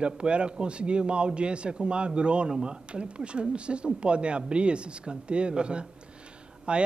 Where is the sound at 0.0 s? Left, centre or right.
Right.